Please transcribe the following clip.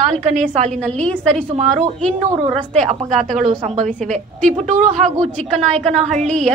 4ನೇ ಸಾಲಿನಲ್ಲಿ ಸರಿಸುಮಾರು 200 ರಸ್ತೆ ಅಪಘಾತಗಳು ಸಂಭವಿಸಿವೆ. ತಿಪಟೂರು ಹಾಗೂ ಚಿಕ್ಕನಾಯಕನಹಳ್ಳಿ.